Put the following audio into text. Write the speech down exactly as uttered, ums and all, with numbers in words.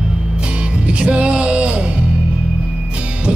Ikväll.